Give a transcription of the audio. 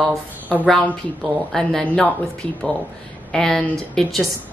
Around people and then not with people, and it just